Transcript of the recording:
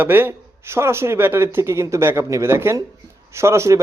যাবে, সরাসরি ব্যাটারি থেকে কিন্তু ব্যাকআপ নেবে। দেখেন সরাসরি।